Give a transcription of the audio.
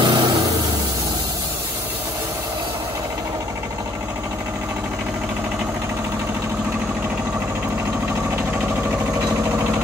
(no speech)